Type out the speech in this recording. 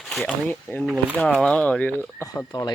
അവൻ നിങ്ങൾക്ക് കാണാൻ ഒരു തൊള.